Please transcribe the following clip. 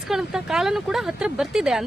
ಕಾಲನೂ ಕೂಡ ಹತ್ರ ಬರ್ತಿದೆ.